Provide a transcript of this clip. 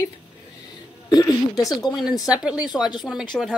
This is going in separately, so I just want to make sure it has